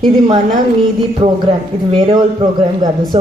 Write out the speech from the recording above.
ఇది మన మీది ప్రోగ్రామ్, ఇది వేరే వాళ్ళ ప్రోగ్రామ్ కాదు. సో.